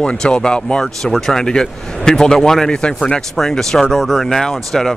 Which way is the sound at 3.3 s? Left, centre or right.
Centre.